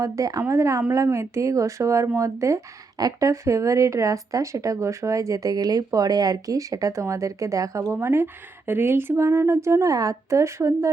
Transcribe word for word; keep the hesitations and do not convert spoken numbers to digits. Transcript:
মধ্যে আমাদের আমলামেথি গোসাবার মধ্যে একটা ফেভারিট রাস্তা, সেটা গোসাবায় যেতে গেলেই পড়ে আর কি, সেটা তোমাদেরকে দেখাবো। মানে রিলস বানানোর জন্য এত সুন্দর।